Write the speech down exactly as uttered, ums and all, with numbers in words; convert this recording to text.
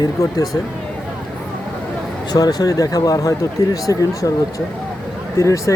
ভিড় করতেছে। সরাসরি দেখাবো আর হয়তো তিরিশ সেকেন্ড, সর্বোচ্চ তিরিশ।